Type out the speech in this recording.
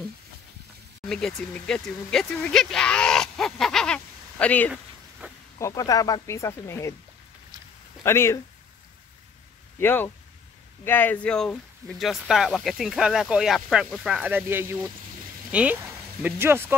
Me get him, me get him, me get him, me get him. O'Neil, come cut our back piece off of my head. O'Neil. Yo. Guys, yo, me just start work. I think I like how you prank me from other day, youth. Eh? Me just come.